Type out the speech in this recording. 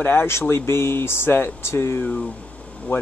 Would actually be set to